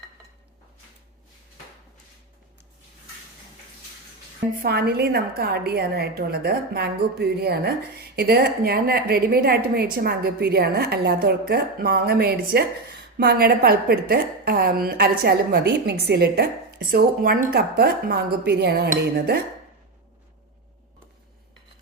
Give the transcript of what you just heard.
Finally നമുക്ക് add ചെയ്യാനായിട്ടുള്ളത് mango പ്യൂരിയാണ്. ഇത് ഞാൻ റെഡിമെയ്ഡ് ആയിട്ട് മേടിച്ച മാംഗോ പ്യൂരിയാണ്. അല്ലാത്തവർക്ക് മാങ്ങ മേടിച്ച് മാങ്ങയുടെ പൾപ്പെടുത്ത് അരച്ചാലും മതി മിക്സിയിലിട്ട്. So 1 cup mango പ്യൂരിയാണ് add ചെയ്യുന്നത്.